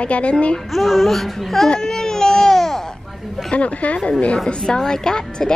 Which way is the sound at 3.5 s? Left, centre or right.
Left.